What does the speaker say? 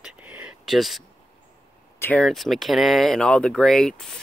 Just Terence McKenna and all the greats.